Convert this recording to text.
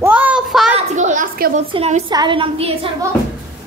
ও 5 গোল। আজকে বলছেন আমি 7 আপ দিয়ে ছাড়বো।